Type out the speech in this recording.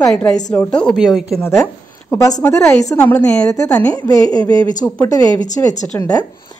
Fried റൈസിലോട്ട് ഉപയോഗിക്കുന്നത്. Basmati rice നമ്മൾ നേരത്തെ തന്നെ വേവിച്ച് ഉപ്പിട്ട് വേവിച്ച് വെച്ചിട്ടുണ്ട്.